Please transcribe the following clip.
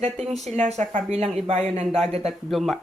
Dating sila sa kabilang ibayo ng dagat at.